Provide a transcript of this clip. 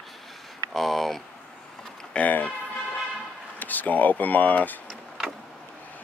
And just gonna open mine.